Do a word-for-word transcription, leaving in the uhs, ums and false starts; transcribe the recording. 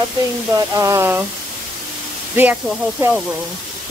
Nothing but uh, the actual hotel room.